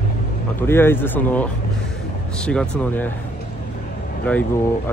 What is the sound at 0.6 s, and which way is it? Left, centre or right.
Speech, centre.